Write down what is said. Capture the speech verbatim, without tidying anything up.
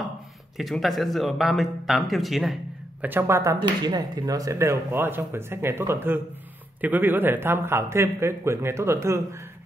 Thì chúng ta sẽ dựa vào ba mươi tám tiêu chí này, và trong ba mươi tám tiêu chí này thì nó sẽ đều có ở trong quyển sách Ngày Tốt Toàn Thư. Thì quý vị có thể tham khảo thêm cái quyển Ngày Tốt Toàn Thư.